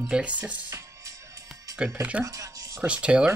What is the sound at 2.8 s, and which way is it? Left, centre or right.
Speech, centre.